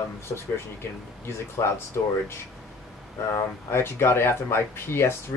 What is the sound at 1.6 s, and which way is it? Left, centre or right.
Speech, left.